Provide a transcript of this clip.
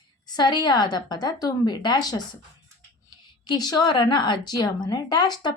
ಸರಿಯಾದ ಪದ ತುಂಬಿ, ಡ್ಯಾಶಸ್. ಕಿಶೋರನ ಅಜ್ಜಿಯ ಮನೆ ಡ್ಯಾಶ್.